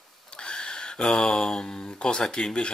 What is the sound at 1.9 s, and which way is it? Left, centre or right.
Speech, left.